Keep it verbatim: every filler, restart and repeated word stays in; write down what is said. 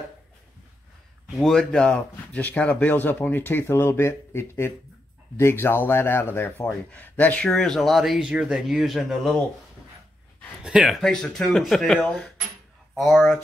Wood uh, just kind of builds up on your teeth a little bit. It, it digs all that out of there for you. That sure is a lot easier than using a little Yeah. piece of tool steel or a